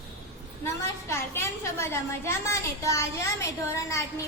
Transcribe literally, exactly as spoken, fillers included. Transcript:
નમસ્કાર, કેમ છો બધા? મજામાં ને? તો આજે અમે ધોરણ આઠની.